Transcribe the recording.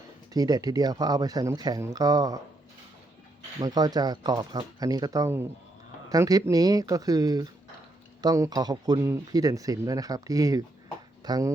ทีเด็ดทีเดียวพอเอาไปใส่น้ำแข็งก็ มันก็จะกรอบครับ อันนี้ก็ต้อง ทั้งทริปนี้ก็คือ ต้องขอขอบคุณพี่เด่นศิลป์ด้วยนะครับ ที่ ทั้ง